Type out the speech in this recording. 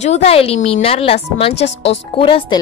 Ayuda a eliminar las manchas oscuras de